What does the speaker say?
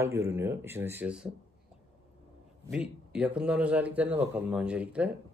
Görünüyor işin açıkçası. Bir yakından özelliklerine bakalım öncelikle.